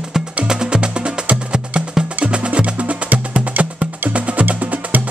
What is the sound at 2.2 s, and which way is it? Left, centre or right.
Music, right.